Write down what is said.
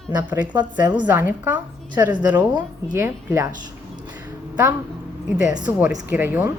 Наприклад, це Лузанівка, через дорогу є пляж. Там йде Суворівський район.